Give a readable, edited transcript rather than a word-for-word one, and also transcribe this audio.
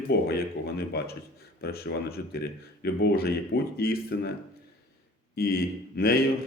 Бога, якого не бачить. 1 Івана 4. Любов же є путь і істина, і нею.